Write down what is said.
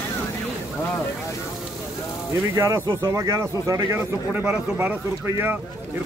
हाँ, ये भी 1100, 1125, 1150, 1175, 1200 रुपया।